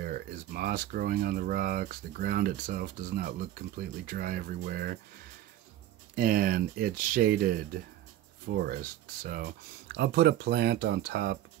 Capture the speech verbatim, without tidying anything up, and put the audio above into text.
There is moss growing on the rocks. The ground itself does not look completely dry everywhere. And it's shaded forest. So I'll put a plant on top.